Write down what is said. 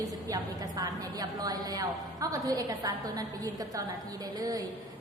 จะเตรียมเอกสารให้เรียบร้อยแล้วเฮาก็ถือเอกสารตัวนั้นไปยื่นกับเจ้าหน้าที่ได้เลย.